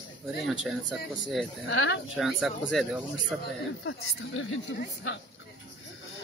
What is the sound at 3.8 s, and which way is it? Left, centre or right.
Speech, left.